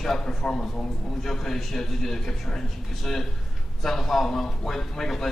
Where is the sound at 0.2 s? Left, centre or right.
Centre.